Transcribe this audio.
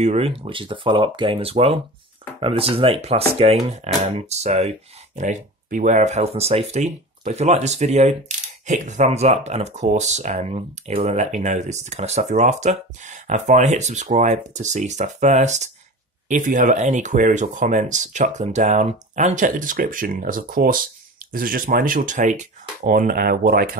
Uru, which is the follow-up game as well. Remember, this is an 8+ game, so, you know, beware of health and safety. But if you like this video, hit the thumbs up, and of course, it'll let me know this is the kind of stuff you're after. And finally, hit subscribe to see stuff first. If you have any queries or comments, chuck them down and check the description, as of course, this is just my initial take on what I can.